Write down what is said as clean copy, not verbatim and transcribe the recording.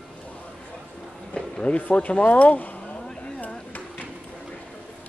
Ready for tomorrow? Not yet.